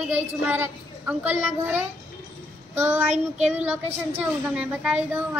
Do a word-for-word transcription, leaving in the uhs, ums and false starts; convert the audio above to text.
ગઈ છું મારા અંકલના ઘરે. તો અહીંનું કેવું લોકેશન છે હું તમને બતાવી દઉં.